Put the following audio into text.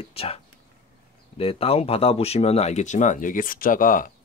자, 네, 다운 받아 보시면 알겠지만 여기 숫자가